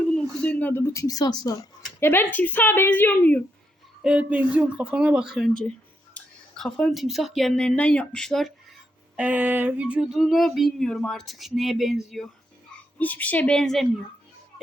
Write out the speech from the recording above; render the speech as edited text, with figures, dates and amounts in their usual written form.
Bunun kuzeninin adı bu timsahsa. Ya ben timsaha benziyor muyum? Evet benziyorum. Kafana bak önce. Kafanı timsah genlerinden yapmışlar. Vücudunu bilmiyorum artık neye benziyor. Hiçbir şey benzemiyor.